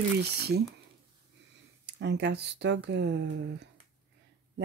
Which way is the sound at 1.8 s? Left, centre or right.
Right.